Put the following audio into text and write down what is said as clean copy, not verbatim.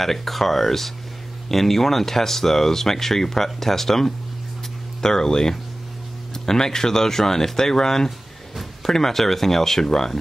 Cars. And you want to test those. Make sure you test them thoroughly. And make sure those run. If they run, pretty much everything else should run.